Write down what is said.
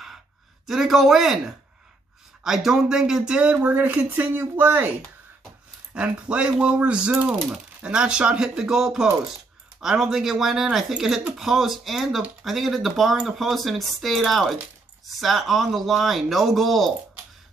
Did it go in? I don't think it did. We're going to continue play. And play will resume. And that shot hit the goalpost. I don't think it went in. I think it hit the post and I think it hit the bar and the post and it stayed out. It sat on the line. No goal.